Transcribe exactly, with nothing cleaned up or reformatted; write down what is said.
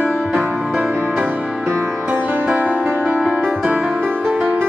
(no speech)